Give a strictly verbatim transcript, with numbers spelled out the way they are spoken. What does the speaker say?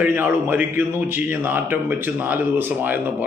കഴിഞ്ഞ ആൾ മരിക്കുന്നു, ചീഞ്ഞ് നാറ്റം വെച്ച് നാല് ദിവസമായെന്ന്.